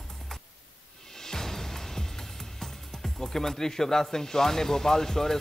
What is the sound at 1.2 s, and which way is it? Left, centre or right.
Music, centre.